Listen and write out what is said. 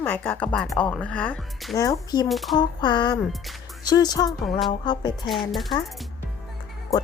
หมายกากบาทออกนะคะ แล้วพิมพ์ข้อความชื่อช่องของเราเข้าไปแทนนะคะ กด